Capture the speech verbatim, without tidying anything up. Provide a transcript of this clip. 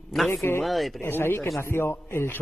Una Cree que fumada de es ahí que preguntas, tío. Nació el.